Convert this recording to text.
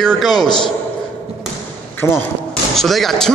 Here it goes. Come on. So they got two.